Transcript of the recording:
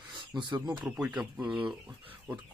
Но все одно пропойка от.